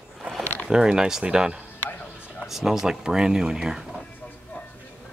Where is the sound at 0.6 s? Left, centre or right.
Centre.